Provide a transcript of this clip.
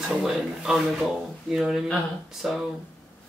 To win on the goal. You know what I mean? Uh-huh. So.